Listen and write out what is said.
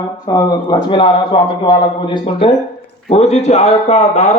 లక్ష్మీనారాయణ స్వామికి వాళ్ళకు పూజిస్తుంటే పూజించి ఆ యొక్క దార.